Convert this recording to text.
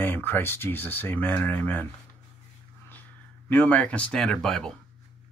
Name, Christ Jesus. Amen and amen. New American Standard Bible.